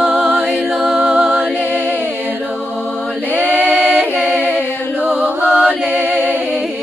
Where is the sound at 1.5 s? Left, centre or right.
Right.